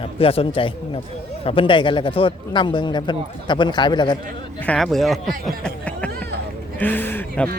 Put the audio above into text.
ครับเพื่อสนใจนะครับถ้าเพิ่นได้กันแล้วก็โทษนำเบิ่งแต่เพิ่นถ้าเพิ่นขายไปแล้วก็หาเบอร์เอา ครับ